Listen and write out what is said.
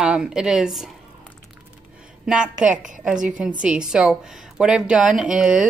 It is not thick, as you can see. So what I've done is